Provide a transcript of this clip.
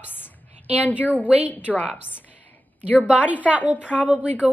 And your weight drops. Your body fat will probably go